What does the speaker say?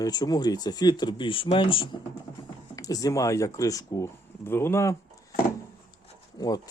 Чому гріється? Фільтр більш-менш. Знімаю я кришку двигуна. От.